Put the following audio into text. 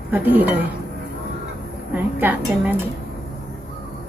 พอดีเลย ไหนกะได้แม่น